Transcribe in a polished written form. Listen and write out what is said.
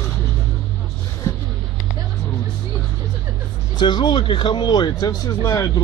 Це жулики хамло, і це всі знають.